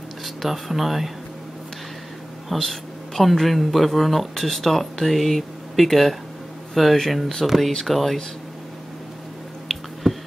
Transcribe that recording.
Stuff, and I was pondering whether or not to start the bigger versions of these guys.